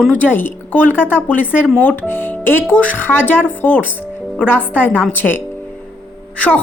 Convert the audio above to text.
অনুযায়ী কলকাতা পুলিশের মোট 21,000 ফোর্স রাস্তায় নামছে।